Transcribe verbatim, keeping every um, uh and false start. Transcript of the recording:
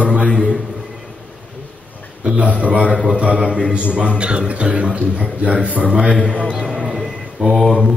फरमाएंगे। अल्लाह तबारक व तआला मेरी ज़ुबान पर कलिमतुल हक जारी फरमाए और।